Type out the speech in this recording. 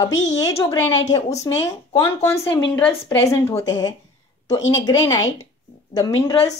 अभी ये जो ग्रेनाइट है उसमें कौन कौन से मिनरल्स प्रेजेंट होते हैं? तो in a granite the minerals